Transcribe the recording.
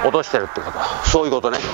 落としてるってこと。そういうことね。